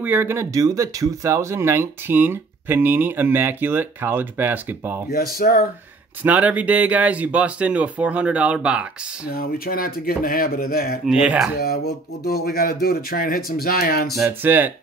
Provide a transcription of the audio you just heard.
We are going to do the 2019 Panini Immaculate College Basketball. Yes, sir. It's not every day, guys, you bust into a $400 box. No, we try not to get in the habit of that. Yeah. But, we'll do what we got to do to try and hit some Zions. That's it.